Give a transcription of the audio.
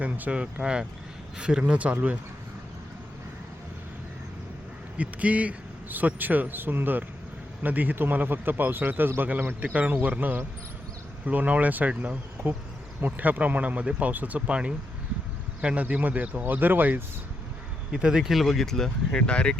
त्यांचं काय फिरणं चालू आहे. इतकी स्वच्छ सुंदर नदी ही तुम्हाला फक्त पावसाळ्यातच बघायला मिळते, कारण वरनं लोणावळ्या साईडनं खूप मोठ्या प्रमाणामध्ये पावसाचं पाणी ह्या नदीमध्ये येतं. अदरवाईज इथं देखील बघितलं, हे डायरेक्ट.